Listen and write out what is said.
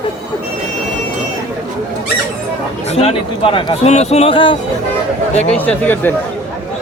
জানি তুই বাড়া। শুনো শুনো খাও। এক স্টার সিগারেট দেন।